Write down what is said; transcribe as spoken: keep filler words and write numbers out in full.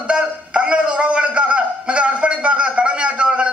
தங்களது உறவுகளுக்காக மிக அர்ப்பணிப்பாக கடமையாற்றுபவர்கள்.